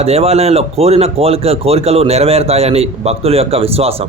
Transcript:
దేవాలయంలో కోరిన కోరికలు నెరవేరుతాయని భక్తుల యొక్క విశ్వాసం.